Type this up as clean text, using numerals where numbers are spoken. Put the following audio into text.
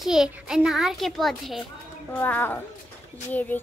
देखिए अनार के पौधे, वाह, ये देखिए।